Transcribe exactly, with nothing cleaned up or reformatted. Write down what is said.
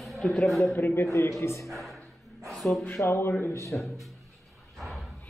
Тут треба буде прибити якийсь soap shower і все.